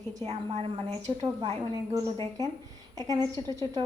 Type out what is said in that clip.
যে আমার মানে ছোটো ভাই অনেকগুলো দেখেন এখানে ছোট ছোট।